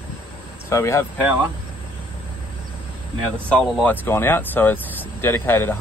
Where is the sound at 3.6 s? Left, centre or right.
Centre.